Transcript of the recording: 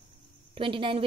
29.